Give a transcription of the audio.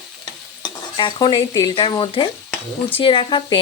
এখন এই তেলটার মধ্যে কুচিয়ে রাখা।